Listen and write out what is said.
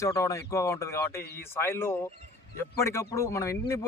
Out అవ్వడం ఎక్కువగా ఉంటుంది. కాబట్టి ఈ సాయిల్లో ఎప్పటికప్పుడు మనం ఎన్ని